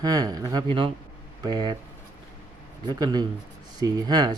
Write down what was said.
5 นะครับพี่น้อง 8 แล้วก็ 1 4 5